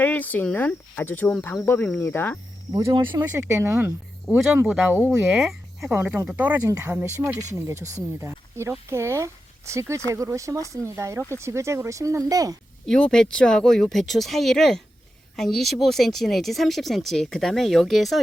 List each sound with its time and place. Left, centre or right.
0.0 s speech: left
2.9 s speech: right
3.3 s speech: right
5.2 s speech: centre
5.9 s speech: right
7.3 s speech: right
12.8 s speech: centre